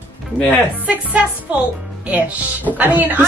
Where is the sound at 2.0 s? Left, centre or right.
Right.